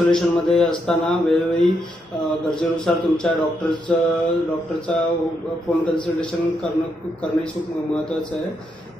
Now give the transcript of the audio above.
आयसोलेशनमध्ये असताना वेळोवेळी गरजेनुसार तुमच्या डॉक्टरचा फोन कन्सल्टेशन करणंही खूप महत्त्वाचं आहे.